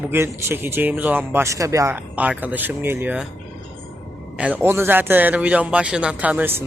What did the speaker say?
Bugün çekeceğimiz olan başka bir arkadaşım geliyor. Yani onu zaten yani videonun başından tanırsınız.